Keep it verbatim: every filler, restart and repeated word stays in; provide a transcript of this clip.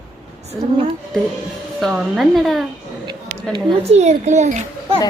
ഒരു മുട്ട് സ്വർണ്ണം എന്നടാ. ചീർക്കള്.